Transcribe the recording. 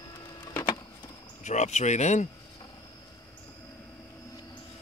Drops right in.